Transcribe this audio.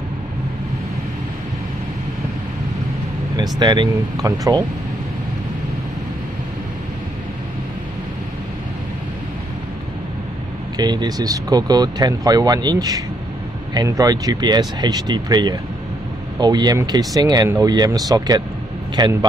And steering control. Okay, this is Cogoo 10.1 inch Android GPS HD player. OEM casing and OEM socket can